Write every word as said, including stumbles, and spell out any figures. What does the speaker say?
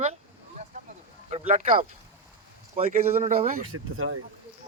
Blood carp কয় KG ওজন ওটা হবে?